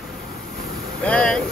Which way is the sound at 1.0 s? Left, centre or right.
Centre.